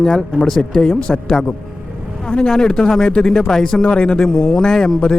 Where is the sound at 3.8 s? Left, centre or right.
Left.